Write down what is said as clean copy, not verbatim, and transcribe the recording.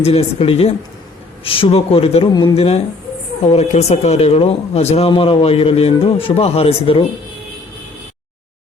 ಇಂಜಿನಿಯರ್ಸ್ಗಳಿಗೆ ಶುಭ ಕೋರಿದರು. ಮುಂದಿನ ಅವರ ಕೆಲಸ ಕಾರ್ಯಗಳು ಅಜರಾಮರವಾಗಿರಲಿ ಎಂದು ಶುಭ ಹಾರೈಸಿದರು.